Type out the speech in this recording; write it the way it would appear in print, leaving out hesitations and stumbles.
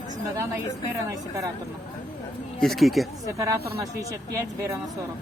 Сметана є збирана і сепараторна. І скільки? Сепараторна 65, збирана 40.